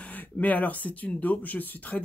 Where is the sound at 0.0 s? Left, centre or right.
Left.